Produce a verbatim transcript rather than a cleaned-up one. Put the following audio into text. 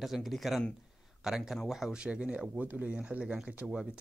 Dhaqangeli karaan. Qarankana waxa uu sheegay inay awood u leeyihiin xilligan ka jawaabi.